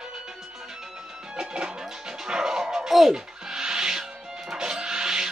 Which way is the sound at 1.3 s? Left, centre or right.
Right.